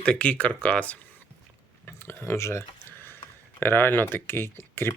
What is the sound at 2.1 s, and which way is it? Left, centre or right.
Speech, left.